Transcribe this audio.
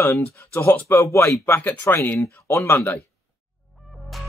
To Hotspur Way back at training on Monday.